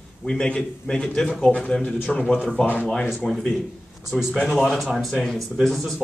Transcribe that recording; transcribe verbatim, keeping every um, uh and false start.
We make it, make it difficult for them to determine what their bottom line is going to be. So we spend a lot of time saying it's the business's fault.